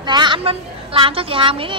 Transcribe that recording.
Nè anh Minh làm cho chị Hà miếng.